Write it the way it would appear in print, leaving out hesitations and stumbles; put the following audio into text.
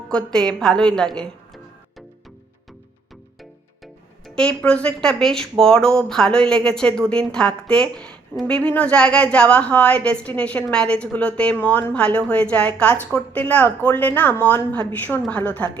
করতে ভালোই লাগে। এই প্রজেক্টটা বেশ বড়, ভালোই লেগেছে দুদিন থাকতে। বিভিন্ন জায়গায় যাওয়া হয় ডেস্টিনেশন ম্যারেজগুলোতে, মন ভালো হয়ে যায়। কাজ করলে না মন ভীষণ ভালো থাকে।